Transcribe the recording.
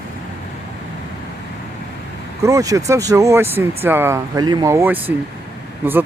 Коротше, це вже осінь, ця галіма осінь. Ну.